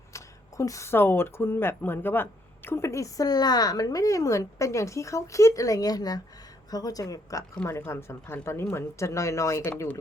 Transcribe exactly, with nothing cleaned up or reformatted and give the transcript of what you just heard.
คุณโสด คุณแบบเหมือนกับว่า คุณเป็นอิสระ มันไม่ได้เหมือนเป็นอย่างที่เขาคิดอะไรเงี้ยนะเขาก็จะกลับเข้ามาในความสัมพันธ์ ตอนนี้เหมือนจะนอยๆกันอยู่